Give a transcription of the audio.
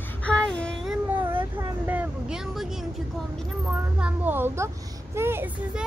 Her yeri mor ve pembe bugün. Bugünkü kombinim mor ve pembe oldu. Ve size